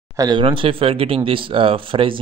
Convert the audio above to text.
Hello everyone, so if you are getting this phrase.